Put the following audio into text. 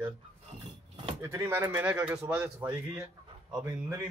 इतनी मैंने मेहनत करके सुबह से सफाई की है, अब अंदर ही।